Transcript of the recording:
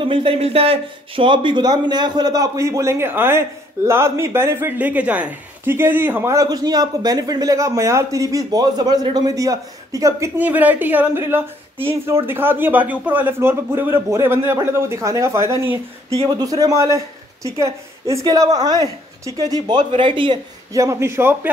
तो मिलता ही मिलता है। शॉप भी गोदाम भी नया खोला तो आपको यही बोलेंगे आए लाजमी बेनिफिट लेके जाएं, ठीक है जी। हमारा कुछ नहीं है, आपको बेनिफिट मिलेगा। मयार 3 पीस बहुत ज़बरदस्त रेटों में दिया, ठीक है। अब कितनी वैरायटी है अल्हम्दुलिल्लाह, 3 फ्लोर दिखा दिए, बाकी ऊपर वाले फ्लोर पर पूरे पूरे बोरे बंदे पड़े तो वो दिखाने का फ़ायदा नहीं है, ठीक है, वो दूसरे माल है, ठीक है। इसके अलावा आए, ठीक है जी, बहुत वैरायटी है। ये हम अपनी शॉप पे।